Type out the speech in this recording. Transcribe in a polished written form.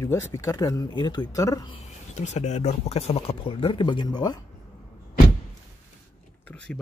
Juga speaker dan ini tweeter. Terus ada door pocket sama cup holder di bagian bawah. Terus di